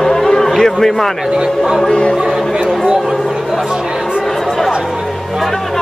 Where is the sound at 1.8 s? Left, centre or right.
Left.